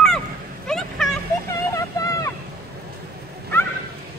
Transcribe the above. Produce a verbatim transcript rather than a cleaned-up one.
मैंने खांसी।